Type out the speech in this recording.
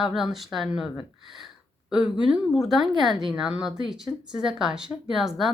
Davranışlarını övün. Övgünün buradan geldiğini anladığı için size karşı biraz daha